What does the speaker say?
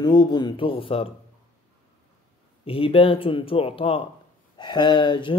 ذنوب تغفر، هبات تعطى، حاجات.